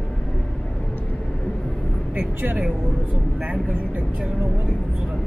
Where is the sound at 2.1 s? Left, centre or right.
Right.